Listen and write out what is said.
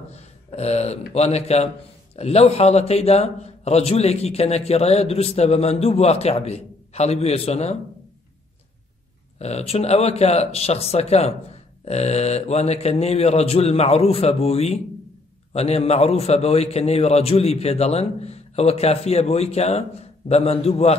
وانەکە لەو حاڵەتەیدا ڕەجولێکی کە نەکیڕەیە دروستە بە مەندوب واقع بێ. حاڵی بووێ چۆنە؟ چون ئەوە کە شخصەکە وانەکە نێوی ڕەجول معروفە بۆوی، وانەیە معروفە بەوەی کە نێوی ڕەجولی پێدەڵێن، ئەوە کافیە بۆی کە بە مەندوب.